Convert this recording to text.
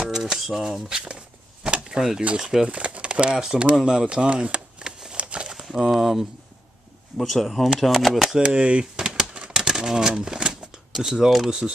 There's some. I'm trying to do this fast. I'm running out of time. What's that? Hometown USA. This is Elvis's.